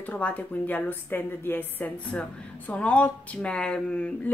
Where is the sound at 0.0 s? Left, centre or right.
Left.